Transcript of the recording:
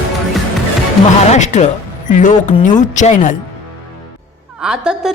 Maharashtra Lok news channel. आता तर.